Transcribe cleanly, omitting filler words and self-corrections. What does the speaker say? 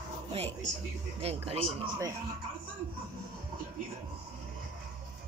Ven, ven, cariño, ven. La vida no.